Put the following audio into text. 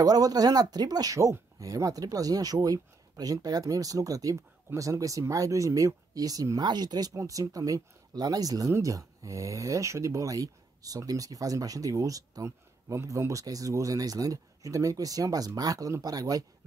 Agora eu vou trazendo a tripla show. É uma triplazinha show aí, pra gente pegar também, vai ser lucrativo. Começando com esse mais 2,5 e esse mais de 3,5 também lá na Islândia. É, show de bola aí. São times que fazem bastante gols, então vamos buscar esses gols aí na Islândia. Juntamente com esse ambas marcas lá no Paraguai.